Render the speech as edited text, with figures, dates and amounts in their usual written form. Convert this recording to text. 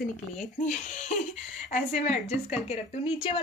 निकली है इतनी। ऐसे मैं एडजस्ट करके रखती हूँ। नीचे वाला।